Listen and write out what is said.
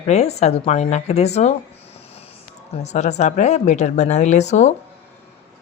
આપણે સાદું પાણી નાખી દઈશું અને સરસ આપણે બેટર બનાવી લઈશું.